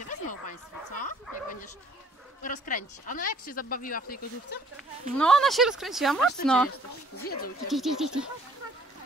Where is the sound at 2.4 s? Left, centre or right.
Left.